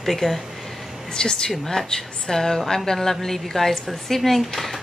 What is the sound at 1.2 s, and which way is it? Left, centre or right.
A woman's voice, left.